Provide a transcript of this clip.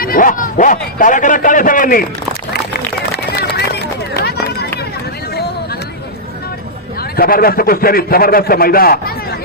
वा वा, टाळ्या करा, टाळ्या सगळ्यांनी. जबरदस्त कुस्ती आणि जबरदस्त मैदान.